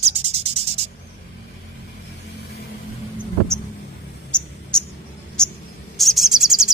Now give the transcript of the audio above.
(no speech)